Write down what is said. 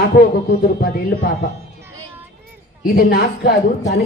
నాకు ఒక కూతురు, 10 ఏళ్ళు పాప. ఇది నాకు కాదు, తనకి.